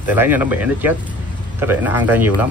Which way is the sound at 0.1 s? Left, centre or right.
Centre.